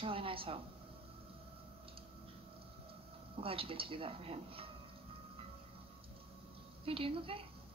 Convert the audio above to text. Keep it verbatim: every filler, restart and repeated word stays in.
Really nice, Hope. I'm glad you get to do that for him. Are you doing okay?